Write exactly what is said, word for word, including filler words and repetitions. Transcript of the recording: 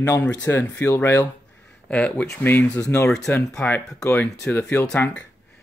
Non-return fuel rail, uh, which means there's no return pipe going to the fuel tank.